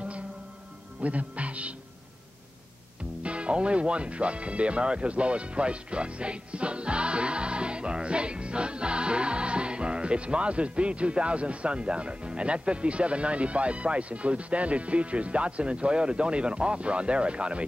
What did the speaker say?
With a passion. Only one truck can be America's lowest price truck. It's Mazda's B2000 Sundowner, and that $57.95 price includes standard features Datsun and Toyota don't even offer on their economy.